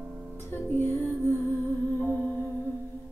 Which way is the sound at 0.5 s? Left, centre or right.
Left.